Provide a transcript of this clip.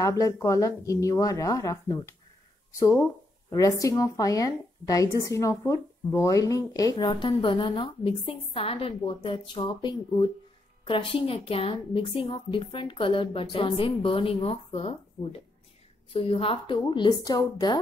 Tabular column in your rough note. So, rusting of iron, digestion of food, boiling egg, rotten banana, mixing sand and water, chopping wood, crushing a can, mixing of different colored buttons, and then burning of wood. So you have to list out the